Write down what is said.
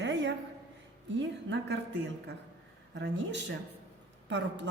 І на картинках. Раніше пароплав.